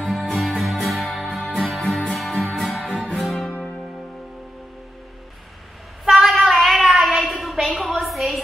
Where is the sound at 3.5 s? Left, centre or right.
Left.